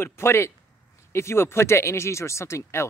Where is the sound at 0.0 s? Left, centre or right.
Left.